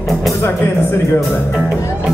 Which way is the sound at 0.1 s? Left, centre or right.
Centre.